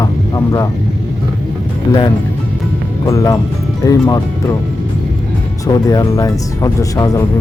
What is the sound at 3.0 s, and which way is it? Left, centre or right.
Speech, centre.